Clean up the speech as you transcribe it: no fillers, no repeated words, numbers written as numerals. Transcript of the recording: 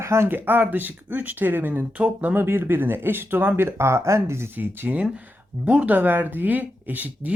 Herhangi ardışık 3 teriminin toplamı birbirine eşit olan bir AN dizisi için burada verdiği eşitliği.